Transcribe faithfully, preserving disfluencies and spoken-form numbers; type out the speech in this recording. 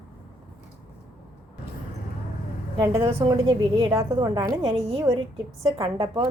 രണ്ട് ദിവസം കൊണ്ട് ഞാൻ വീഡിയോ ഇടാത്തത് കൊണ്ടാണ് ഞാൻ ഈ ഒരു ടിപ്സ് കണ്ടപ്പോൾ.